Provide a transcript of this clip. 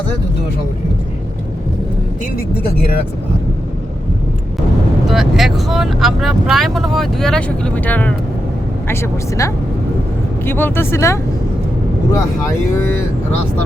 আছে, যুদ্ধ সমস্যা আছে। তিন দিক থেকে ঘিরে রাখছে পাহাড়। তো এখন আমরা প্রায় মনে হয় 200-250 কিলোমিটার এসে পড়ছি না? কি বলতেছিলা? পুরো হাইওয়ে রাস্তার।